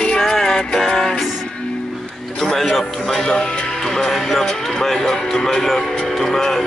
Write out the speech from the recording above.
Matas. To my love, to my love, to my love, to my love, to my love, to my.